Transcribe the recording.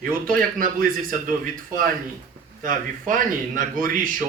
І ото як наблизився до Вітфанії та Віфанії на горі, що